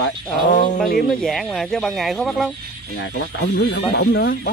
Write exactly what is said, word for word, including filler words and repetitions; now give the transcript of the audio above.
Ờ, ban đêm nó dạng mà chứ ban ngày khó bắt lắm. Ngày có bắt ở nữa, có bọng nữa.